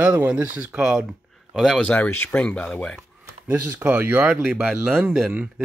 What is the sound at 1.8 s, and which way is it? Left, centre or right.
Speech, centre.